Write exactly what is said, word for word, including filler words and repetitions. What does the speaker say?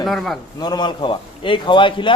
Normal. Normal খাওয়া, এই খাওয়ায় খিলা।